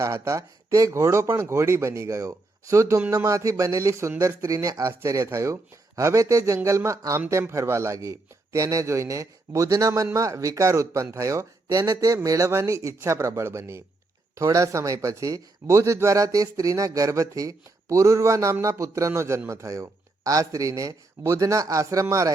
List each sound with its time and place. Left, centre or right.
0.0 s a man's voice: right